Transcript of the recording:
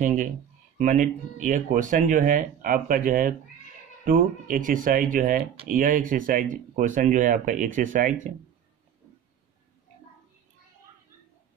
माने यह क्वेश्चन जो है आपका जो है 2 एक्सरसाइज जो है, यह एक्सरसाइज क्वेश्चन जो है आपका एक्सरसाइज।